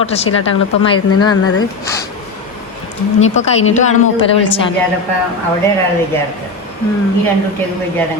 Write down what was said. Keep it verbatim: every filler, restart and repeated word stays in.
ഓട്ടോറിക്ഷയിലാട്ടോ ഞങ്ങളിപ്പോൾ മരുന്നിന് വന്നത്. ഇനിയിപ്പോൾ കഴിഞ്ഞിട്ട് വേണം മൂപ്പരെ വിളിച്ചാൽ. വിചാരപ്പ അവിടെ ഒരാൾ വിചാരിച്ചു, ഈ രണ്ടു കുട്ടികൾക്കും വിചാരം.